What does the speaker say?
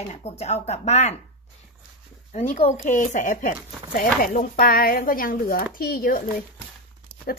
นะกบจะเอากลับบ้าน อันนี้ก็โอเคใส่ iPad ใส่ iPad ลงไปแล้วก็ยังเหลือที่เยอะเลย